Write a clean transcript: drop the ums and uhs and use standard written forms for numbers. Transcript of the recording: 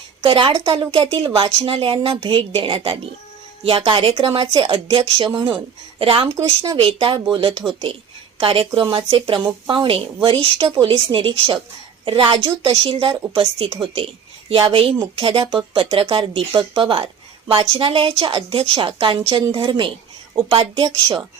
कराड तालुक्यातील वाचनालयांना भेट देण्यात आली. या कार्यक्रमाचे अध्यक्ष म्हणून रामकृष्ण वेताळ बोलत होते. कार्यक्रमाचे प्रमुख पाहुणे वरिष्ठ पोलीस निरीक्षक राजू तहसीलदार उपस्थित होते. यावेळी मुख्याध्यापक पत्रकार दीपक पवार, वाचनालयाच्या अध्यक्षा कांचन धर्मे, उपाध्यक्ष.